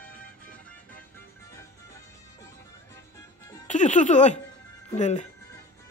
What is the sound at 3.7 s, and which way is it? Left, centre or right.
Speech, left.